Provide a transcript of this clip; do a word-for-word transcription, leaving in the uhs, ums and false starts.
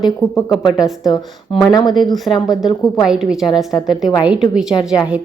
खूप कपट असतं, मनामध्ये दुसऱ्यांबद्दल खूप वाईट विचार असतात, तर ते वाईट विचार जे आहेत.